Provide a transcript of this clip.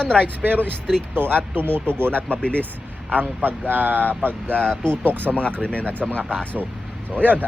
Rights pero strikto at tumutugon at mabilis ang pagtutok sa mga krimen at sa mga kaso. So, yun.